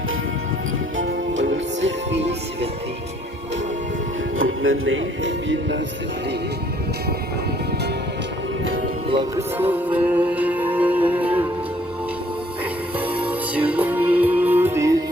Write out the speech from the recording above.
Ой, у церкві святій, тут на небі, на землі, благословен всюди.